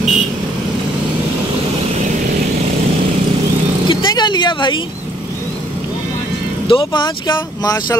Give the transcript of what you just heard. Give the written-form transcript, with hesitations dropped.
कितने का लिया भाई? 2.5 का। माशाल्लाह।